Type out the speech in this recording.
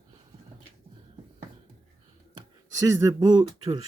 Siz de bu tür